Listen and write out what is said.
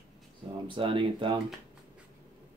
So I'm sanding it down.